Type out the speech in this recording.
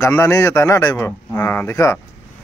गंदा नहीं जाता है ना डायपर? हाँ, देखा।